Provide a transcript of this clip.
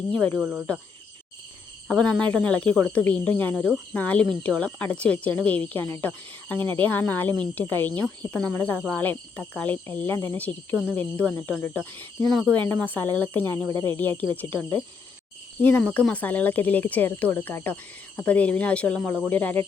വരുള്ളൂ കേട്ടോ. അപ്പോൾ നന്നായിട്ടൊന്ന് ഇളക്കി കൊടുത്ത് വീണ്ടും ഞാനൊരു 4 മിനിറ്റോളം അടച്ച് വെച്ചാണ് വേവിക്കുകയാണ് കേട്ടോ. അങ്ങനെ അതേ ആ 4 മിനിറ്റ് കഴിഞ്ഞു. ഇപ്പം നമ്മുടെ സവാളയും തക്കാളിയും എല്ലാം തന്നെ ശരിക്കും ഒന്ന് വെന്ത് വന്നിട്ടുണ്ട് കേട്ടോ. പിന്നെ നമുക്ക് വേണ്ട മസാലകളൊക്കെ ഞാനിവിടെ റെഡിയാക്കി വെച്ചിട്ടുണ്ട്. ഇനി നമുക്ക് മസാലകളൊക്കെ ഇതിലേക്ക് ചേർത്ത് കൊടുക്കാം കേട്ടോ. അപ്പോൾ ഇത് എരിവിന് ആവശ്യമുള്ള മുളക് പൊടി ഒരു അര